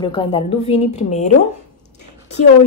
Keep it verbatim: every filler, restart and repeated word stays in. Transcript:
O calendário do Vini primeiro, que hoje